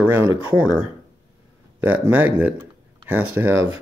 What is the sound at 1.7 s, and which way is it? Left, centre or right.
Speech, right.